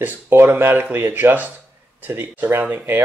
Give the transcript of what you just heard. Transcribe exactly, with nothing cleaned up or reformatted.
This automatically adjusts to the surrounding air.